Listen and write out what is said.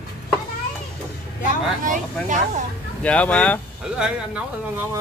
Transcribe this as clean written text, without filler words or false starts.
Dạ mà. Thử đi, anh nấu thử ngon ngon.